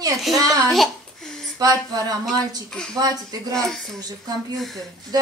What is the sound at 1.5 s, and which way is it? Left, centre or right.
Speech, right.